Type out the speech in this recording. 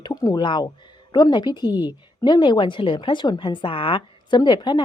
ทุกหมู่เหล่า ร่วมในพิธี เนื่องในวันเฉลิมพระชนมพรรษา สมเด็จพระน